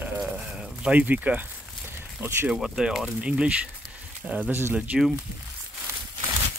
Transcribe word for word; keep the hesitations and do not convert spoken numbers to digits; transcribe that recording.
Uh, Weiwieke. Not sure what they are in English. Uh, this is legume.